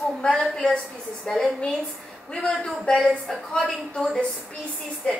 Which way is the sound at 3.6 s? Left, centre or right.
Left.